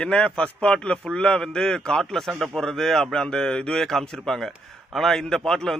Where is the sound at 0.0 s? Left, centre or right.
Centre.